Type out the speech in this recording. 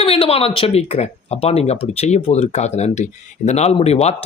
வேண்டுமா நான் செபிக்கிறேன். அப்பா, நீங்க அப்படி செய்ய போவதற்காக நன்றி. இந்த நாள் முடைய வார்த்தை.